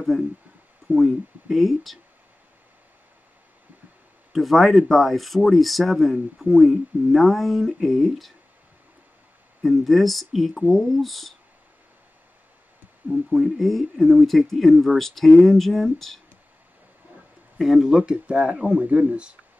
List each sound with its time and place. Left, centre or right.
0.1 s speech: centre
4.3 s speech: centre
9.6 s speech: centre
13.4 s speech: centre
17.6 s speech: centre; by 19.3 s right